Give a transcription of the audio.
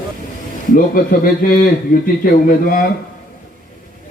लोकसभेचे युतीचे उमेदवार.